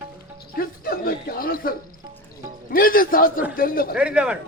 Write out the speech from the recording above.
கிஷ்கிந்தைக்கு அரசன், நீதி சாஸ்திரம் தெரிந்தவன். தெரிந்தவன்.